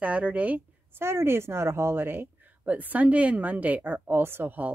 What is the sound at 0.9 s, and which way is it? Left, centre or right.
A woman's voice, right.